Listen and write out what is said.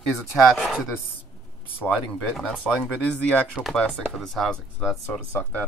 is attached to this sliding bit, and that sliding bit is the actual plastic for this housing, so that sort of sucked that